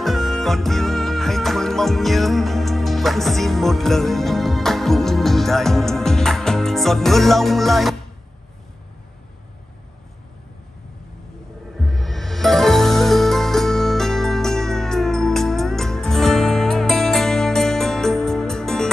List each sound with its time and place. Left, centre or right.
0.0 s music: centre
11.7 s music: centre